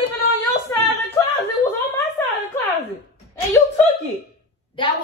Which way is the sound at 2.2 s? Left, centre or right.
Centre.